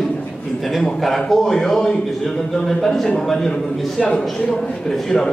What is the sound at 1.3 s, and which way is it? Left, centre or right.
A man's voice, centre.